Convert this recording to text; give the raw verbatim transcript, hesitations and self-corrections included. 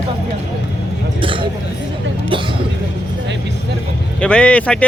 এ ভাই, সাইডে।